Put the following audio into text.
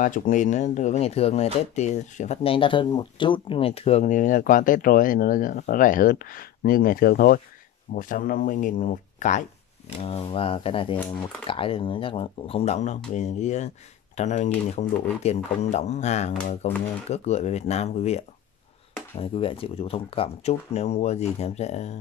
30.000 đối với ngày thường, ngày Tết thì chuyển phát nhanh đắt hơn một chút, nhưng ngày thường thì qua Tết rồi thì nó rẻ hơn như ngày thường thôi. 150.000 một cái. Và cái này thì một cái thì nó chắc là cũng không đóng đâu, vì cái 150.000 thì không đủ cái tiền công đóng hàng và công cước gửi về Việt Nam quý vị ạ. Đấy, quý vị anh chị của chú thông cảm một chút, nếu mua gì thì em sẽ.